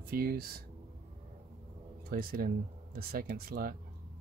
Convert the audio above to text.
Fuse, place it in the second slot.